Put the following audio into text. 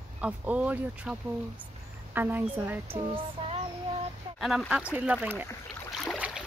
Of all your troubles and anxieties. And I'm absolutely loving it.